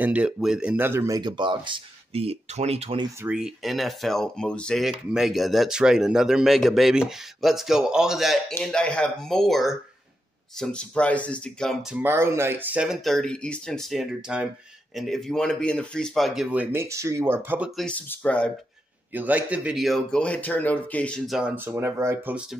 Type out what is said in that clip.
End it with another mega box, the 2023 NFL Mosaic Mega. That's right, another mega, baby. Let's go. All of that, and I have more, some surprises to come tomorrow night, 7:30 Eastern Standard Time. And if you want to be in the free spot giveaway, make sure you are publicly subscribed. You like the video, go ahead, turn notifications on so whenever I post a